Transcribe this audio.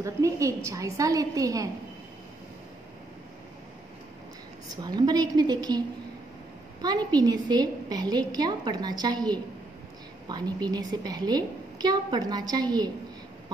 में एक जायज़ा लेते हैं। सवाल नंबर 1 में देखें, पानी पीने से पहले क्या पढ़ना चाहिए? पानी पीने से पहले क्या पढ़ना चाहिए?